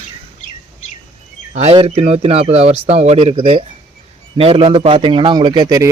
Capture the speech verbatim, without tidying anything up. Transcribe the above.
ஆயிரத்தி நூற்றி நாற்பது ஹவர்ஸ் தான் ஓடி இருக்குது. நேரில் வந்து பார்த்தீங்கன்னா உங்களுக்கே தெரியும்.